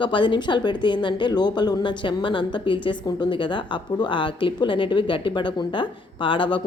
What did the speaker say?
ఒక 10 నిమిషాలు పెడితే ఏంటంటే లోపల ఉన్న చెమ్మనంతా పీల్చేసుకుంటుంది కదా, అప్పుడు ఆ క్లిప్పులు అనేటివి గట్టిపడకుండా పాడవకుండా.